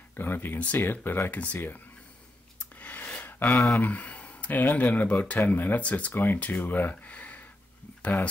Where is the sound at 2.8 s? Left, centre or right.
Left.